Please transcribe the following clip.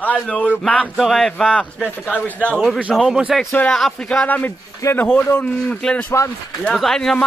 Hallo, du Mach doch einfach! Ich weiß doch gar nicht, wo ich Oh, du bist ein homosexueller Afrikaner mit kleinen Hoden und einem kleinen Schwanz. Ja. Muss eigentlich nochmal.